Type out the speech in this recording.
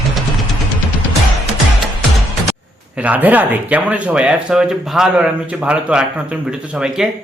রাধে রাধে, কেমন আছে সবাই? সবাই হচ্ছে ভালো, আর আমি হচ্ছে ভালো। তো একটা নতুন ভিডিওতে সবাইকে।